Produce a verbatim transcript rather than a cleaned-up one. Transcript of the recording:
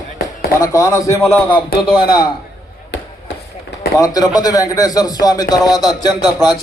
మన కోనసీమలో ఒక అద్భుతమైన, మన తిరుపతి వెంకటేశ్వర స్వామి తర్వాత అత్యంత ప్రాచీన.